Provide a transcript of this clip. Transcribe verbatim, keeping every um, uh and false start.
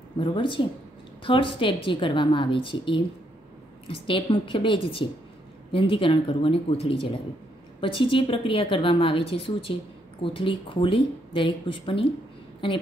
બરોબર છે? Third step જે કરવામાં આવે છે એ સ્ટેપ મુખ્ય બે જ છે, વ્યંધીકરણ કરવું અને કોથળી ચડાવવી. પછી જે પ્રક્રિયા કરવામાં આવે છે શું છે? કોથળી ખોલી દરેક પુષ્પની અને